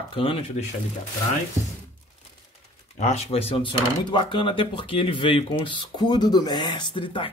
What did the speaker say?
Bacana, deixa eu deixar ele aqui atrás. Acho que vai ser um adicional muito bacana, até porque ele veio com o escudo do mestre, tá.